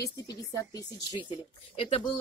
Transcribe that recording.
250 тысяч жителей. Это был